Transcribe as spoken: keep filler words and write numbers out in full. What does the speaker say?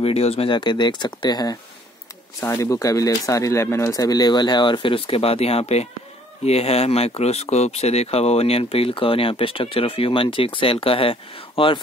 Videos में जाके देख सकते हैं। सारी बुक अवेलेबल, सारी lab manuals available है। और फिर उसके बाद यहाँ पे ये है माइक्रोस्कोप से देखा हुआ ओनियन पील का, और यहाँ पे structure of human cheek cell का है। और।